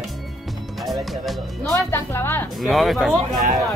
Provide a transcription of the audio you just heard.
No están clavadas. No están clavadas.